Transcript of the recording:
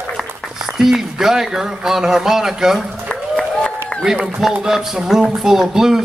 Steve Geiger on harmonica. We even pulled up some Roomful of Blues.